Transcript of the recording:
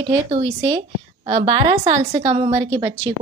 है तो इसे 12 साल से कम उम्र के बच्चे को।